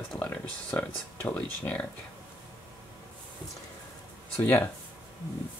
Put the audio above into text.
Letters, so it's totally generic. So yeah,